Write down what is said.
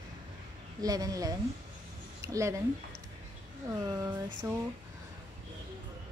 11 11 11. So.